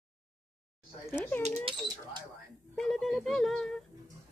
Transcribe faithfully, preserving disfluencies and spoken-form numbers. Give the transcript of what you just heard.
Hey, Bella. Bella, Bella, Bella.